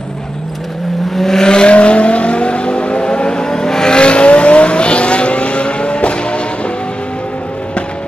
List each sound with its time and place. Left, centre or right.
1.1 s vehicle: centre; by 6.7 s left